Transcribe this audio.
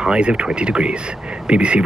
Highs of 20 degrees. BBC.